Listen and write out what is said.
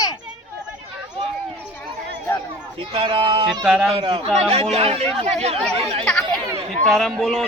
સીતારામ. સીતારામ, સીતારામ બોલો, સીતારામ બોલો.